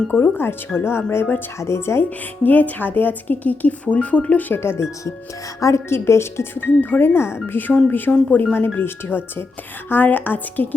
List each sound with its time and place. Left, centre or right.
0.1 s speech: left
2.0 s speech: left